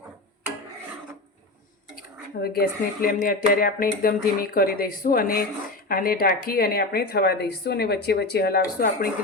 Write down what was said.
હવે ગેસની ફ્લેમને અત્યારે આપણે એકદમ ધીમી કરી દઈશું અને આને ઢાંકી અને આપણે થવા દઈશું અને વચ્ચે વચ્ચે હલાવશું. આપણી.